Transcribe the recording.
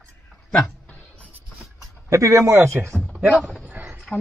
Nou, heb je weer een mooi uitzicht? Ja?